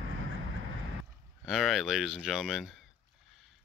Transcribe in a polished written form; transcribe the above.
All right, ladies and gentlemen.